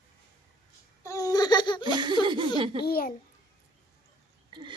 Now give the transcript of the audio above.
ఇయ్యను.